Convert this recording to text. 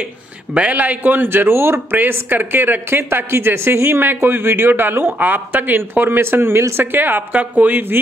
Bell icon जरूर press करके रखें ताकि जैसे ही मैं कोई वीडियो डालूं आप तक इंफॉर्मेशन मिल सके, आपका कोई भी।